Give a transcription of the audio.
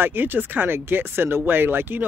Like, it just kind of gets in the way. Like, you know,